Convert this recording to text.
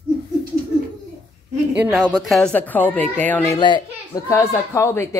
You know, because of COVID, they only let, because of COVID, they